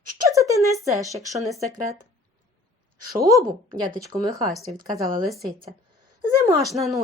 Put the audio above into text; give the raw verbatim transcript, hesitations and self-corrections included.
Що це ти несеш, якщо не секрет? Шубу, дядечку Михасю, відказала лисиця. Зима ж на.